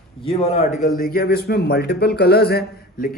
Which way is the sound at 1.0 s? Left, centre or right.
Left.